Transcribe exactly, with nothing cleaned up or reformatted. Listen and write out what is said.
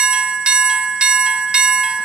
(no speech)